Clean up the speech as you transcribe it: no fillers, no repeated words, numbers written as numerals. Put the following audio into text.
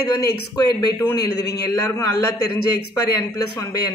இது வந்து X square by டூன்னு எழுதுவீங்க. எல்லாருக்கும் நல்லா தெரிஞ்ச x power n plus one by n.